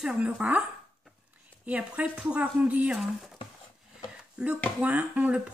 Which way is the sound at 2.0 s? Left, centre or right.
Right.